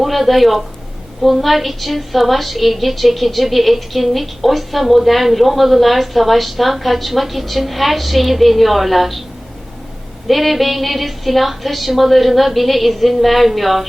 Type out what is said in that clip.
Burada yok. Hunlar için savaş ilgi çekici bir etkinlik, oysa modern Romalılar savaştan kaçmak için her şeyi deniyorlar. Derebeyleri silah taşımalarına bile izin vermiyor.